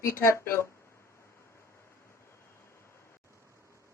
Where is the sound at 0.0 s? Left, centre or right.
Left.